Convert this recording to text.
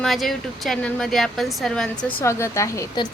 माझ्या यूट्यूब चॅनलमध्ये आपण सर्वांचं स्वागत आहे. तर.